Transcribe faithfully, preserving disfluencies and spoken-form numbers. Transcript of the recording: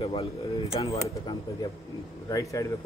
वाल रिटर्न वाल का काम कर दिया। राइट साइड पे।